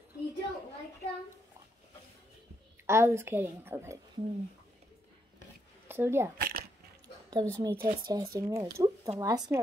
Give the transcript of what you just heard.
You don't like them? I was kidding. Okay. So yeah, that was me test testing nerds. Ooh, the last nerd.